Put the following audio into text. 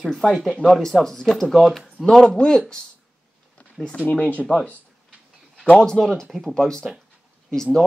Through faith, that not of yourselves, it's a gift of God, not of works, lest any man should boast. God's not into people boasting. He's not.